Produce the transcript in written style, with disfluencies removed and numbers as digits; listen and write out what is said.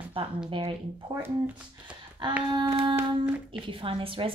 button, very important. If you find this